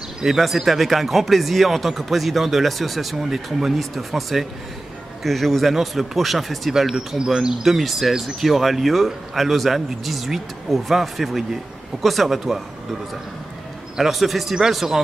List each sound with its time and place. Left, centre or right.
0.4 s speech: centre
7.3 s speech: centre
7.6 s speech: centre
13.9 s speech: centre